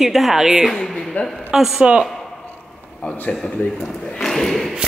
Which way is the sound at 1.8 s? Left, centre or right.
Right.